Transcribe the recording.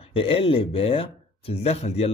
Et elle libère في الداخل ديال.